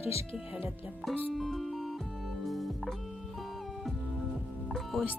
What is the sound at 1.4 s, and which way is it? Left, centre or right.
Speech, centre.